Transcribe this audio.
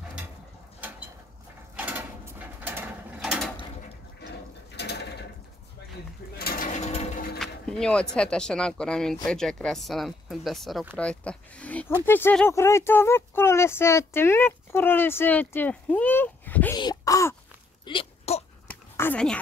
8 hetesen akkora, mint a Jack Russellem. Beszarok rajta. Ha beszarok rajta, mekkora leszel te, mekkora leszel te? Mi? Az anyád!